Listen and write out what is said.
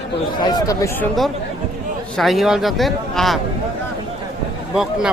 সাইজটা বেশ সুন্দর, শাহিওয়াল জাতের। বকনা।